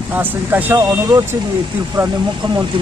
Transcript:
Chwng kaisa onurodh chini Tripura ni Mukhyamantri.